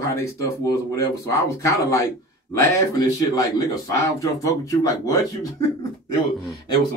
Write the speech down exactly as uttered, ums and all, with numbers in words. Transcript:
How they stuff was or whatever. So I was kind of like laughing and shit, like, nigga, sign with you, fuck with you, like what you? It was, mm. it was some.